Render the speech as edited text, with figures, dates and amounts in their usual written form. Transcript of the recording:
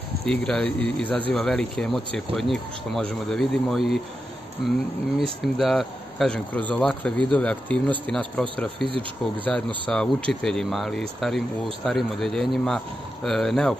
Igra izaziva velike emocije kod njih, što možemo da vidimo, i mislim da, kažem, kroz ovakve vidove aktivnosti nas profesora fizičkog zajedno sa učiteljima, ali i u starijim odeljenjima, neophodno.